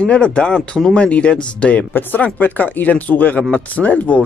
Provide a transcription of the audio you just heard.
Դա ընդունում են իրենց դեմ, բայց սրանք պետք է իրենց ուղեղը մտցնեն, որ